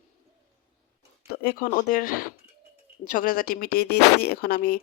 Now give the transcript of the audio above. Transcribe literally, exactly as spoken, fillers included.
তো এখন ওদের ঝগড়াঝাটি মিটিয়ে দিয়েছি। এখন আমি।